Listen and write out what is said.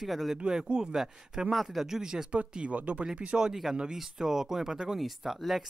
Delle due curve fermate dal giudice sportivo dopo gli episodi che hanno visto come protagonista l'ex